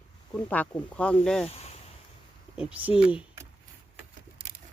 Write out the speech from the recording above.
คุณพระคุ้มครองเด้อ FC.